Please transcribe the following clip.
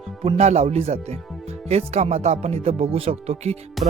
पुन्हा लावली जाते. हेच काम आता आपण इथं बघू शकतो की.